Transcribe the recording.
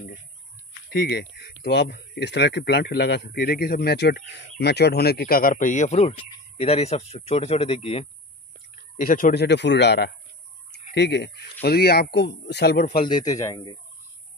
ठीक है, तो आप इस तरह के प्लांट लगा सकती है। देखिए सब मैच्योर्ड होने के कगार पे ये फ्रूट, इधर ये सब छोटे छोटे देखिए, ये सब छोटे छोटे फ्रूट आ रहा है। ठीक है, और ये आपको साल भर फल देते जाएंगे।